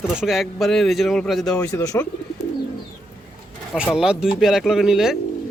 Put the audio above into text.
দর্শক, একবারে রিজনেবল প্রাইসে দেওয়া হয়েছে দর্শক। মাশাআল্লাহ, দুই পেয়ার এক লগে নিলে।